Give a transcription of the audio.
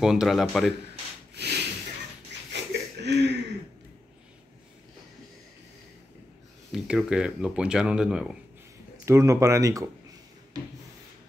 Contra la pared. Y creo que lo poncharon de nuevo. Turno para Nico.